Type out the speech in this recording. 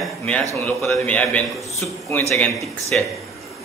Me·a songjokode me·a be·enko suk ong·e cha·gen tikse.